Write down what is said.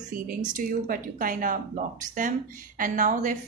Feelings to you, but you kind of blocked them, and now they